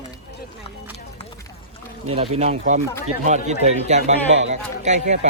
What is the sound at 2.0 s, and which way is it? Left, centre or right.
A man's voice, centre.